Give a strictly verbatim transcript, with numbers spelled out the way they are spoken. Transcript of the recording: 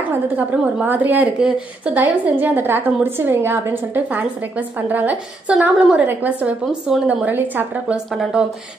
வந்ததுக்கு அப்புறம் ஒரு மாதிரியா இருக்கு. ஸோ தயவு செஞ்சு அந்த ட்ராக்கை முடிச்சு வைங்க அப்படின்னு சொல்லிட்டு ஃபேன்ஸ் ரெக்வஸ்ட் பண்றாங்க. ஸோ நாமளும் ஒரு ரெக்வஸ்ட் வைப்போம், சூன் இந்த முரளி சாப்டரை க்ளோஸ் பண்ணட்டும்.